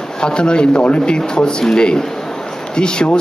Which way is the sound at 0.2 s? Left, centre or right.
Left.